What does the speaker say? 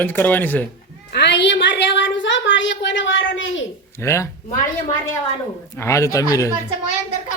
બંધ કરવાની છે. હા, અહીંયા મારે રહેવાનું છે, માળીએ કોઈને વારો નહીં. હે? માળીએ મારે રહેવાનું. હા, તો તમે રહેજો. મરચાં મોય અંદર.